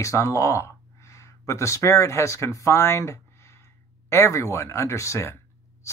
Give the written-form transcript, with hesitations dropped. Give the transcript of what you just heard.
On law. But the Spirit has confined everyone under sin.